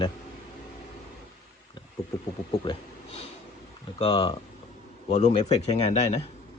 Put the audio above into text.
นะ ปุ๊กปุ๊กปุ๊กปุ๊กปุ๊กเลย แล้วก็ volume effect ใช้งานได้นะ